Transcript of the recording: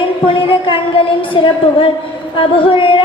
புனித கண்களின் சிறப்புகள். அபூ ஹுரைரா.